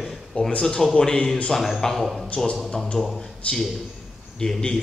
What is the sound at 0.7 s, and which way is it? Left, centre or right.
Speech, centre.